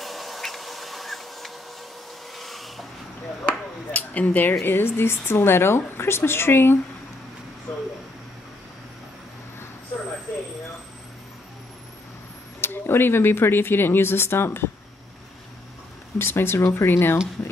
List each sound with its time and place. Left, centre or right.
0.0 s a sound: centre
3.4 s speech: left
7.7 s speech: left
12.5 s speech: left
16.2 s speech: left